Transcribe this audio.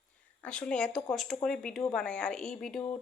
আসলে এত কষ্ট করে ভিডিও বানাই, আর এই ভিডিও।